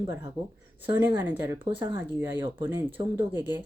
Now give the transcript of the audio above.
징벌하고 선행하는 자를 포상하기 위하여 보낸 총독에게.